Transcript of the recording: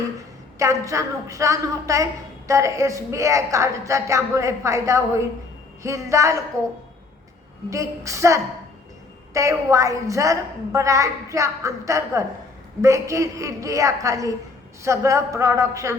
त्यांचं नुकसान होत आहे, तर SBI कार्डचा त्यामुळे फायदा होईल. हिंदाल्को, डिक्सन ते वायझर ब्रँडच्या अंतर्गत मेक इन इंडियाखाली सगळं प्रॉडक्शन.